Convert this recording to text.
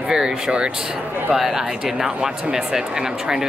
Very short, but I did not want to miss it, and I'm trying to